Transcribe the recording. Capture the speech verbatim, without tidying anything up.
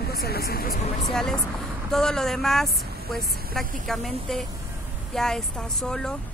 En los centros comerciales, todo lo demás pues prácticamente ya está solo.